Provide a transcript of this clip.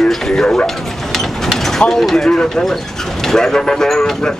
To your right. This is Poland. Flagler Memorial.